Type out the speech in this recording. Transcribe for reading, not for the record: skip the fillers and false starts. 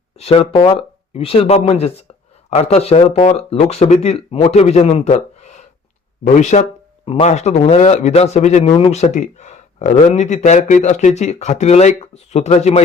शरद पवार. विशेष बाब म्हणजेच अर्थात शरद पवार लोकसभेतील मोठ्या विजयानंतर भविष्यात महाराष्ट्रात होणाऱ्या विधानसभेच्या निवडणुकीसाठी रणनीती तयार करीत असल्याची खात्रीलायक सूत्राची माहिती.